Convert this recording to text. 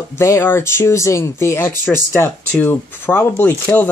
They are choosing the extra step to probably kill